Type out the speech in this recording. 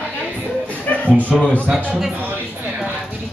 Un solo de saxo.